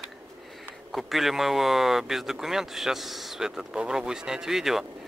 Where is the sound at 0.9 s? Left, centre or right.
Centre.